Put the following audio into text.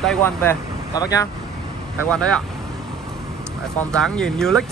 Taiwan về các bác nhá. Taiwan đấy ạ. Đấy, form dáng nhìn như Lexus.